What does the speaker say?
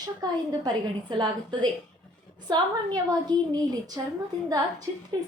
ಎಂದು ಪರಿಗಣಿಸಲಾಗುತ್ತದೆ. ಸಾಮಾನ್ಯವಾಗಿ ನೀಲಿ ಚರ್ಮದಿಂದ.